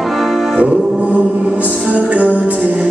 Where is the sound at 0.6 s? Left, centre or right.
Right.